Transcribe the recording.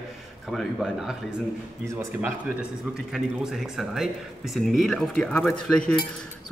Kann man ja überall nachlesen, wie sowas gemacht wird. Das ist wirklich keine große Hexerei. Bisschen Mehl auf die Arbeitsfläche.